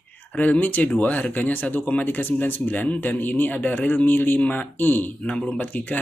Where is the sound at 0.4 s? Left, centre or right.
Left.